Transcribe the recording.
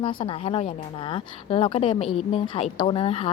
วาสนาให้เราอย่างเดียวนะ แล้วเราก็เดินมาอีกนิดนึงค่ะ อีกโต๊ะนึงนะคะ